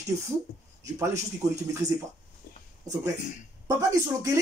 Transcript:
J'étais fou, je parlais des choses qu'il ne maîtrisait pas. Enfin bref. Papa Kisolokele.